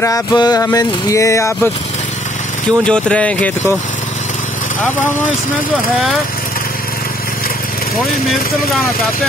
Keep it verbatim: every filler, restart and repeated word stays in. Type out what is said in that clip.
आप हमें ये आप क्यों जोत रहे हैं खेत को? अब हम इसमें जो है थोड़ी मिर्च लगाना चाहते।